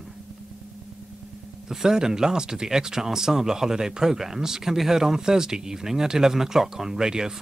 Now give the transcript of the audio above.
The third and last of the Extra Ensemble holiday programs can be heard on Thursday evening at 11 o'clock on Radio